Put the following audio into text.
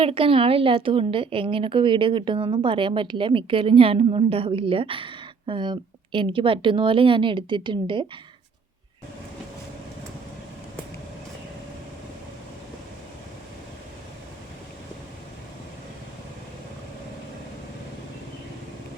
എടുക്കാൻ ആളില്ലാത്തതുകൊണ്ട് എങ്ങനെയൊക്കെ വീഡിയോ കിട്ടുമെന്നൊന്നും പറയാൻ പറ്റില്ല. മിക്കവാറും ഞാനൊന്നും ഉണ്ടാവില്ല. എനിക്ക് പറ്റുന്ന പോലെ ഞാൻ എടുത്തിട്ടുണ്ട്.